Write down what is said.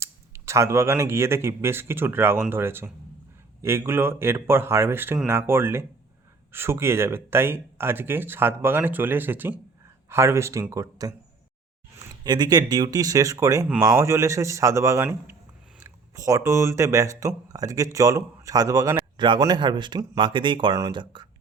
ছাদ বাগানে গিয়ে দেখি বেশ কিছু ড্রাগন ধরেছে। এগুলো এরপর হারভেস্টিং না করলে শুকিয়ে যাবে, তাই আজকে ছাদ বাগানে চলে এসেছি হারভেস্টিং করতে। এদিকে ডিউটি শেষ করে মাও চলে এসেছে ছাদ বাগানে, ফটো তুলতে ব্যস্ত। আজকে চলো ছাদ বাগানে ড্রাগনের হারভেস্টিং মাকে দিয়েই করানো যাক।